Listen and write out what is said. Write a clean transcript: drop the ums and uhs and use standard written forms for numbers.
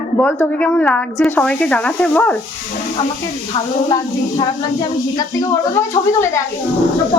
বল, তোকে কেমন লাগছে সবাইকে জানাতে বল। আমাকে ভালো লাগছে কি খারাপ লাগছে আমি সেটার থেকে বড় কথা, আমাকে ছবি তুলে দে আগে।